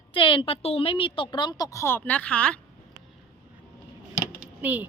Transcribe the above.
เจนประตูไม่มีตกร่องตกขอบนะคะ นี่